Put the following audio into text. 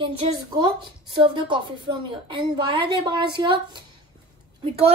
Can just go serve the coffee from here. And why are there bars here? Because